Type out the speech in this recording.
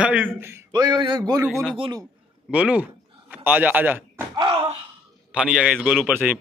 Guys ओए ओए ओए गोलू गोलू गोलू गोलू आजा आजा। फानी गया गाइस गोलू ऊपर से ही।